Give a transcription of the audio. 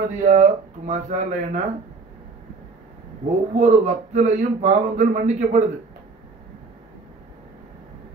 அஹ்மதியாவுக்கு மாஷா அல்லாஹ், ஏன்னா ஒவ்வொரு வக்திலையும் பாவங்கள் மன்னிக்கப்படுது.